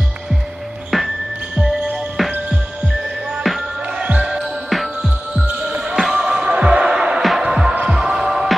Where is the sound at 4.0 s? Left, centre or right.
Right.